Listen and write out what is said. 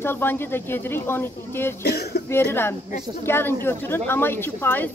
Banka da gedirik, onu deyir ki, verirəm. Gəlin götürün, amma 2%.